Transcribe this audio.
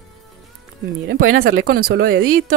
Miren, pueden hacerle con un solo dedito.